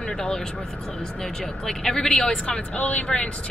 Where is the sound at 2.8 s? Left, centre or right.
Left.